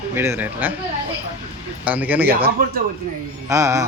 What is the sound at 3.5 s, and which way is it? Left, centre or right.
Speech, centre.